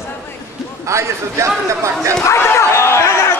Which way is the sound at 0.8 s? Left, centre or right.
Right.